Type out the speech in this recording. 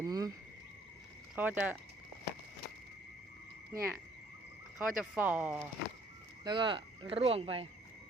เขาจะ เนี่ย เขาจะฝ่อ แล้วก็ร่วงไป